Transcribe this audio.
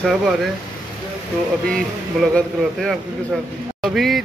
साहब आ रहे हैं तो अभी मुलाकात करवाते हैं आपके साथ। अभी।